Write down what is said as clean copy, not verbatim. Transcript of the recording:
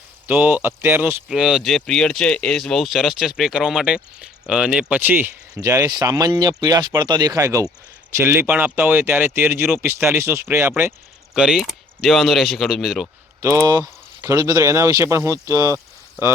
તો અત્યારનો જે પિરિયડ છે એ બહુ સરસ છે સ્પ્રે કરવા માટે. અને પછી જ્યારે સામાન્ય પીળાશ પડતા દેખાય ઘઉં, છેલ્લી પણ આપતા હોય ત્યારે 13-0-45નો સ્પ્રે આપણે કરી દેવાનો રહેશે ખેડૂત મિત્રો. તો ખેડૂત મિત્રો, એના વિશે પણ હું